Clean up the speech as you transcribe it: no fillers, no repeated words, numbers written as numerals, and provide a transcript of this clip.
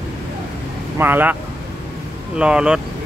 มาละ รอรถ